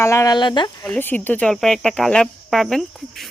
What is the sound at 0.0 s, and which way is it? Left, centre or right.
Speech, left.